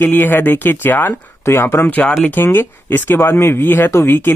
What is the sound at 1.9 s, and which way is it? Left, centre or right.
Speech, centre.